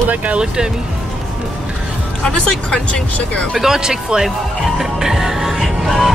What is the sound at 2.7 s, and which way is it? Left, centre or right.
Speech, left.